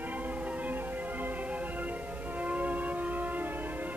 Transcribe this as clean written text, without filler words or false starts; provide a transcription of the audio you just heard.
(no speech)